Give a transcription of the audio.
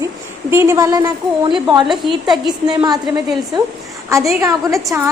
దీనివల్ల నాకు ఓన్లీ బాడీలో హీట్ తగ్గిస్తుందని మాత్రమే తెలుసు. అదే కాకుండా చాలా.